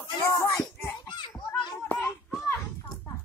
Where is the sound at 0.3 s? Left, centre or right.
Left.